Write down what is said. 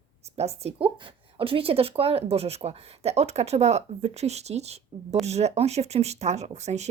Z plastiku. Oczywiście te szkła, boże szkła, te oczka trzeba wyczyścić, bo że on się w czymś tarzał, w sensie.